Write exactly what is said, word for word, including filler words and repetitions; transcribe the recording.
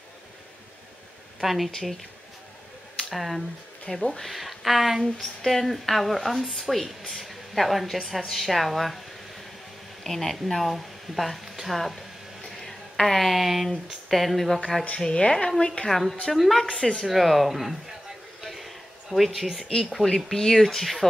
Vanity um, table. And then our ensuite. That one just has shower in it, no bathtub. And then we walk out here and we come to Max's room, which is equally beautiful.